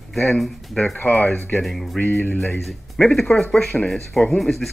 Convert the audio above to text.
Then the car is getting really lazy. Maybe the correct question is, for whom is this